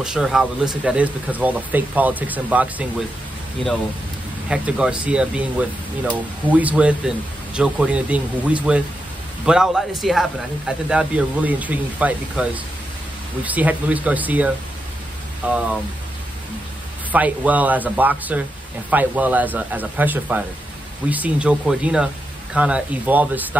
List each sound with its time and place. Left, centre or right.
0.0 s speech: centre
4.5 s speech: centre
17.1 s speech: centre